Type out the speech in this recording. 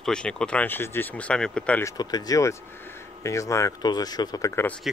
Источник. Вот раньше здесь мы сами пытались что-то делать. Я не знаю, кто за счет это городских.